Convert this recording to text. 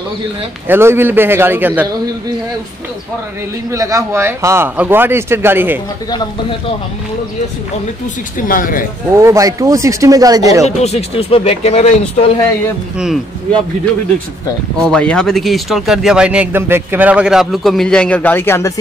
Yellow wheel है, alloy wheel भी है गाड़ी के अंदर, एलो व्हील भी है, उसके ऊपर रेलिंग भी लगा हुआ है। हाँ, और गुवाहाटी स्टेट गाड़ी है, गुवाहाटी का नंबर है। तो हम लोग ये ओनली 260 मांग रहे हैं। ओ भाई 260 में गाड़ी दे रहे हो? 260, उसमें back camera install है, ये आप वीडियो भी देख सकते हैं। ओ भाई यहाँ पे देखिए इंस्टॉल कर दिया भाई ने, एकदम बैक कैमरा वगैरह आप लोग को मिल जाएंगे। और गाड़ी के अंदर से।